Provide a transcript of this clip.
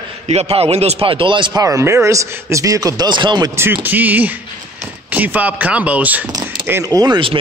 You got power windows, power door lights, power mirrors. This vehicle does come with two key fob combos and owner's manual.